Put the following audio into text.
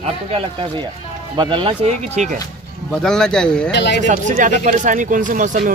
आपको क्या लगता है भैया, बदलना चाहिए कि ठीक है? बदलना चाहिए। सबसे ज़्यादा परेशानी कौन से मौसम में?